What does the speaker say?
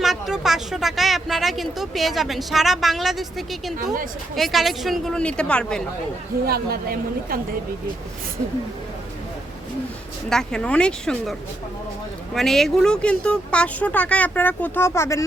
মাত্র 500 টাকায় আপনারা কিন্তু পেয়ে যাবেন। সারা বাংলাদেশ থেকে কিন্তু এই কালেকশনগুলো নিতে পারবেন। দেখেন অনেক সুন্দর, মানে এগুলো কিন্তু 500 টাকায় আপনারা কোথাও পাবেন না।